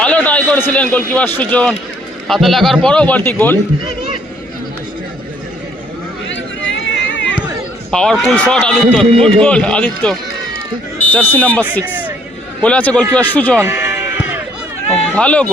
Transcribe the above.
ভালো ট্রাই করেছিলেন গোলকিপার সুজন, হাতে লাগার পরও বলটি goal. Powerful shot Aditya, good goal Aditya, jersey number 6। গোলে আছে গোলকিপার সুজন, ভালো।